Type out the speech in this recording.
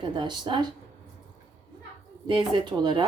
Arkadaşlar lezzet olarak.